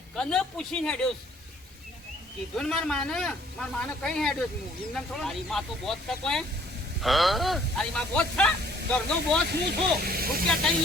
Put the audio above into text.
કને પૂછીને હેડ્યો છે? કીધું ને માર માને કઈ હેડ્યો છું હું એમને થોડો. તારી માં તો બોસ છે કોઈ? તારી માં બોસ છે? ઘરનો બોસ હું છું. રૂપિયા 3.